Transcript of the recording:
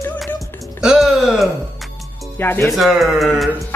Y'all did Yes, sir.